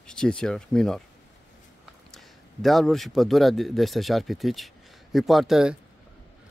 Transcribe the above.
Sciților, minor. Dealuri și pădurea de stejar pitici îi poartă.